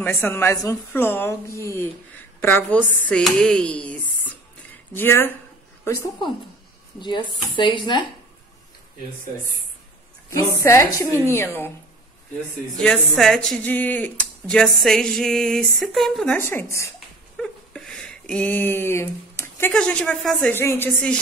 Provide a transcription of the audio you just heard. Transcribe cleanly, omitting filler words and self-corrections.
Começando mais um vlog pra vocês. Dia... Hoje estão quanto? Dia 6, né? Dia 7. Que 7, menino? Dia 6. Dia 7 de... Dia 6 de setembro, né, gente? E o que que a gente vai fazer, gente? Esses